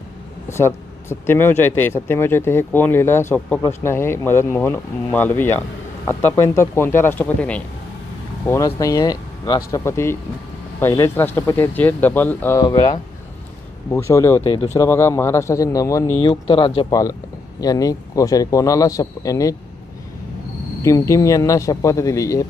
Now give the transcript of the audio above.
सत्यमेव जयते, सत्यमेव जयते हे कोण लिहिलं? सोपं प्रश्न आहे, मदन मोहन मालवीया. आत्तापर्यंत कोणत्या राष्ट्रपतीने, कोणच नाही आहे राष्ट्रपती, पहिलेच राष्ट्रपती आहेत जे डबल वेळा भूषवले होते. दुसरं बघा, महाराष्ट्राचे नवनियुक्त राज्यपाल यांनी सॉरी कोणाला यांनी टिमटिम यांना शपथ दिली. हे.